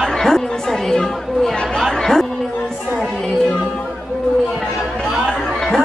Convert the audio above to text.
Yung sarili. Kuya. Yung sarili. Kuya.